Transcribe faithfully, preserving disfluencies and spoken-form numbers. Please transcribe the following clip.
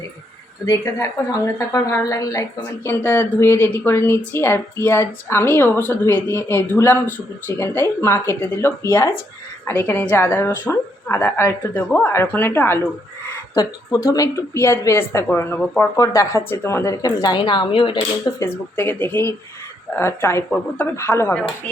তো দেখতে থাকো, সঙ্গে থাকো, আর ভালো লাগলে লাইক কমেন্ট। চিকেনটা ধুয়ে রেডি করে নিচ্ছি। আর পেঁয়াজ আমি অবশ্য ধুয়ে দিয়ে ধুলাম শুধু চিকেনটাই, মা কেটে দিল পেঁয়াজ। আর এখানে যে আদা রসুন, আদা আর একটু দেবো, আর ওখানে একটু আলু। তো প্রথমে একটু পেঁয়াজ বেরেস্তা করে নেবো, পরপর দেখাচ্ছি তোমাদেরকে। আমি জানি না, আমিও এটা কিন্তু ফেসবুক থেকে দেখেই ট্রাই করবো, তবে ভালো হবে।